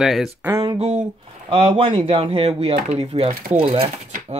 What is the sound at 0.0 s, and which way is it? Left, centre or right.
Speech, centre.